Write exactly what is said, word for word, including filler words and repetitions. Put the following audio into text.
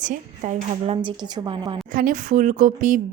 তাই ভাবলাম যে কিছু বানা। এখানে ফুলকপি।